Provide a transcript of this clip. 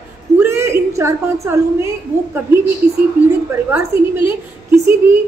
पूरे इन 4-5 सालों में वो कभी भी किसी पीड़ित परिवार से नहीं मिले, किसी भी।